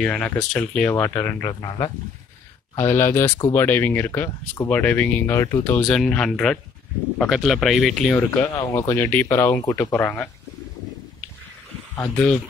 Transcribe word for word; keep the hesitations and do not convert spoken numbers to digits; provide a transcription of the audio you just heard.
ஏன்னா crystal clear வாட்டருன்றதுனால. அதில் அது ஸ்கூபா டைவிங் இருக்குது. ஸ்கூபா டைவிங் இங்கே two thousand hundred. பக்கத்தில் ப்ரைவேட்லேயும் இருக்குது. அவங்க கொஞ்சம் டீப்பராகவும் கூப்பிட்டு போகிறாங்க. அது.